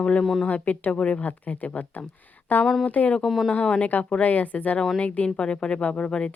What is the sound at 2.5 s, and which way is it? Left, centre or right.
Speech, left.